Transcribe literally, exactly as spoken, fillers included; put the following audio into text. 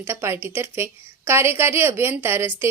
जनता पार्टीतर्फे कार्यकारी अभियंता रस्ते.